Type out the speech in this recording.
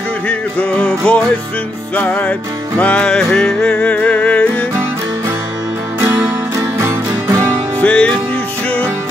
Could hear the voice inside my head saying you should.